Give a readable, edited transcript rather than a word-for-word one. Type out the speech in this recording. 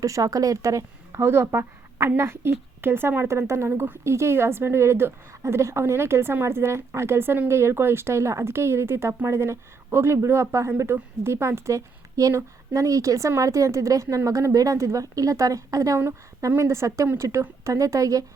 ಶಾಕಲ್ಲೇ ಇರ್ತಾರೆ. ಹೌದು ಅಪ್ಪ, ಅಣ್ಣ ಈ ಕೆಲಸ ಮಾಡ್ತಾರಂತ ನನಗೂ ಹೀಗೆ ಹಸ್ಬೆಂಡು ಹೇಳಿದ್ದು. ಆದರೆ ಅವನೇನೋ ಕೆಲಸ ಮಾಡ್ತಿದ್ದಾನೆ, ಆ ಕೆಲಸ ನಿಮಗೆ ಹೇಳ್ಕೊಳ್ಳೋ ಇಷ್ಟ ಇಲ್ಲ, ಅದಕ್ಕೆ ಈ ರೀತಿ ತಪ್ಪು ಮಾಡಿದ್ದಾನೆ, ಹೋಗ್ಲಿ ಬಿಡು ಅಪ್ಪ ಅಂದ್ಬಿಟ್ಟು ದೀಪ ಅಂತಿದ್ರೆ, ಏನು ನನಗೆ ಈ ಕೆಲಸ ಮಾಡ್ತೀನಿ ಅಂತಿದ್ರೆ ನನ್ನ ಮಗನ ಬೇಡ ಅಂತಿದ್ವಾ? ಇಲ್ಲ ತಾನೇ. ಆದರೆ ಅವನು ನಮ್ಮಿಂದ ಸತ್ಯ ಮುಚ್ಚಿಟ್ಟು ತಂದೆ ತಾಯಿಗೆ.